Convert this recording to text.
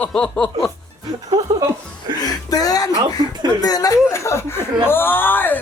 เตือน เตือนนะโอ้ย